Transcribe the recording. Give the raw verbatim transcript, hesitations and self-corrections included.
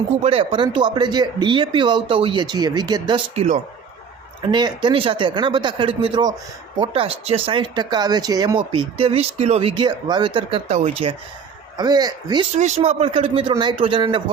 મોંઘું પડે, પરંતુ આપણે જે ડીએપી વાવતા હોઈએ છીએ વીઘે દસ કિલો અને તેની સાથે ઘણા બધા ખેડૂત મિત્રો પોટાશ જે સાઠ ટકા આવે છે એમઓપી, તે વીસ કિલો વીઘે વાવેતર કરતા હોય છે. હવે વીસ વીસમાં પણ ખેડૂત મિત્રો નાઇટ્રોજન અને.